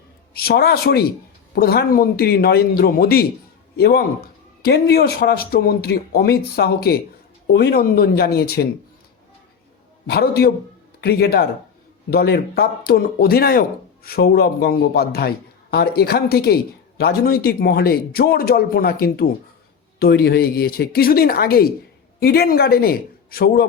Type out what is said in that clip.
সরাসরি প্রধানমন্ত্রী নরেন্দ্র মোদী এবং কেন্দ্রীয় স্বরাষ্ট্রমন্ত্রী অমিত শাহকে অভিনন্দন জানিয়েছেন ভারতীয় ক্রিকেটার দলের প্রাক্তন অধিনায়ক সৌরভ গঙ্গোপাধ্যায়। আর এখান থেকেই রাজনৈতিক মহলে জোর জল্পনা কিন্তু তৈরি হয়ে গিয়েছে। কিছুদিন আগেই ইডেন গার্ডেনে সৌরভ।